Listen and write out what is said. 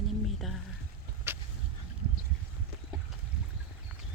입니다.